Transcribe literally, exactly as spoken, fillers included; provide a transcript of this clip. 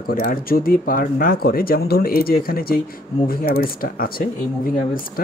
করে। আর যদি পার না করে, যেমন ধরুন এই যে এখানে যেই মুভিং অ্যাভারেজটা আছে, এই মুভিং অ্যাভারেজটা।